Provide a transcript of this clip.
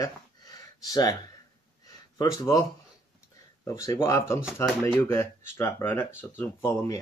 So, first of all, obviously what I've done is tied my yoga strap around it so it doesn't fall on my